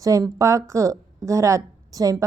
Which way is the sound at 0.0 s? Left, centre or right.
Right.